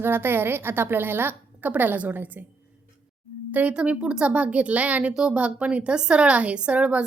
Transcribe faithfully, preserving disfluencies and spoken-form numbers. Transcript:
गळा तयार आहे. आता आपल्याला ह्याला कपड्याला जोडायचं आहे. तर इथं मी पुढचा भाग घेतला आहे आणि तो भाग पण इथं सरळ आहे, सरळ बाजू.